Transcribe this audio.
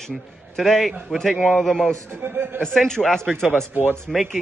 Today, we're taking one of the most essential aspects of our sports, making